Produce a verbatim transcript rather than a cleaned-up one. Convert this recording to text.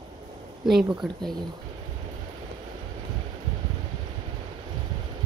नहीं पकड़ पाएगी वो।